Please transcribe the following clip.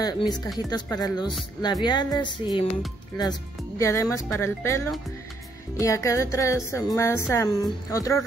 Mis cajitas para los labiales y las diademas para el pelo. Y acá detrás más otro.